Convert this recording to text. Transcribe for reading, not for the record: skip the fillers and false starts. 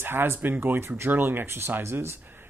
Has been going through journaling exercises.